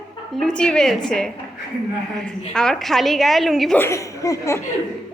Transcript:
লুচি বেলছে, আবার খালি গায়ে লুঙ্গি পরে।